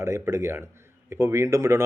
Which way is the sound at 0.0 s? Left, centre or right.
Right.